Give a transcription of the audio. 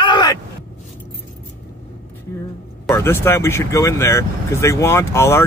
This time we should go in there because they want all our